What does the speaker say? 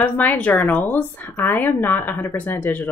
Of my journals, I am not 100% digital.